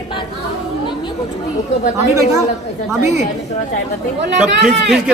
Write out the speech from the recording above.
मामी बैठा, मामी। सब खींच खींच के।